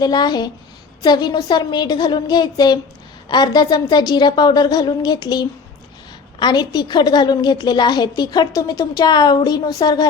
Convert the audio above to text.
आहे. चवीनुसार मीठ घालून घ्यायचे. अर्धा चमचा जिरा पावडर घालून घेतली आणि तिखट घालून घेतलेलं आहे. तिखट तुम्ही तुमच्या आवडीनुसार घाला.